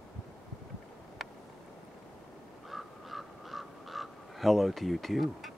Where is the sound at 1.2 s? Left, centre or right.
Centre.